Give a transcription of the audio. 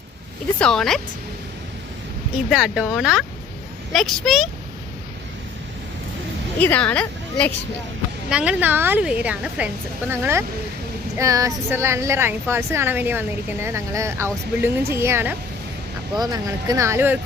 ഇത് സോണറ്റ്, ഇത് അഡോണ, ലക്ഷ്മി, ഇതാണ് ലക്ഷ്മി. ഞങ്ങൾ 4 പേരാണ് ഫ്രണ്ട്സ്. അപ്പോൾ ഞങ്ങൾ സ്വിറ്റ്സർലാൻഡിലെ റൈൻ ഫാൾസ് കാണാൻ വേണ്ടി വന്നിരിക്കുന്നത്. ഞങ്ങൾ ഹൗസ് ബിൽഡിങ്ങും ചെയ്യുകയാണ്. അപ്പോൾ ഞങ്ങൾക്ക് 4 പേർക്കും.